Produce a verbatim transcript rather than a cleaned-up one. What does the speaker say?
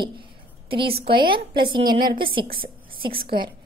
Three square plus இங்கே என்ன இருக்குது? Six, six square.